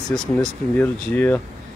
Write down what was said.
Francisco nesse primeiro dia.